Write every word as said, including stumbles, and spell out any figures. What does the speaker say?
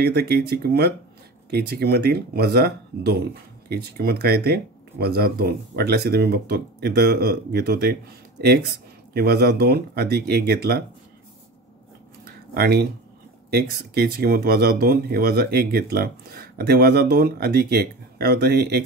इथं केची किंमत केची किंमत येईल वजा दोन. केची किंमत काय येते? वजा दोन. वाटल्यास इथं मी बघतो, इथं घेतो ते एक्स हे वजा दोन अधिक एक घेतला आणि एक्स केची किंमत वजा दोन, हे वजा एक घेतला. आता हे वजा दोन अधिक एक काय होतं? हे.